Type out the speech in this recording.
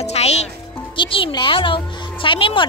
ใช้กินอิ่มแล้วเราใช้ไม่หมด